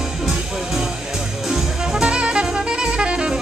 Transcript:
He plays on the piano for.